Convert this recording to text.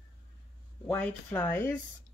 White flies.